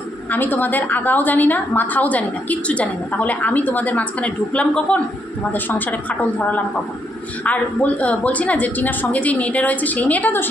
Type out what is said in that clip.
আমি তোমাদের আগাও জানি না, মাথাও জানি না, কিচ্ছু জানি না। তাহলে আমি তোমাদের মাঝখানে ঢুকলাম কখন? তোমাদের সংসারে ফাটল ধরালাম কখন? আর বলছি না যে টিনার সঙ্গে যেই মেয়েটা রয়েছে সেই মেয়েটা দোষী।